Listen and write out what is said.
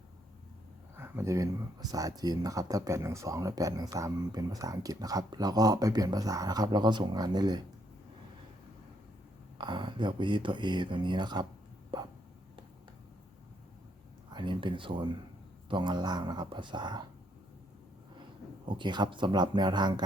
มันจะเป็นภาษาจีนนะครับ ถ้า 812 และ 813 เป็นภาษาอังกฤษนะครับ เราก็ไปเปลี่ยนภาษานะครับ แล้วก็ส่งงานได้เลย เลือกไปที่ตัว A ตัวนี้นะครับปรับ อันนี้เป็นโซนตัวงานล่างนะครับ ภาษา โอเคครับสำหรับแนวทาง